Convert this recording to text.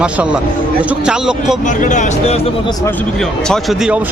মাশাআল্লাহ। দর্শক, 4 লক্ষ। মার্কেটে আসতে আসতে মনে হয় 600 বিক্রি হবে। 600 দিয়ে অবশ্যই।